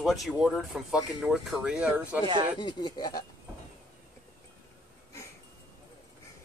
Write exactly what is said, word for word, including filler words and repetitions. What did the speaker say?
What you ordered from fucking North Korea or some Yeah. shit. Yeah.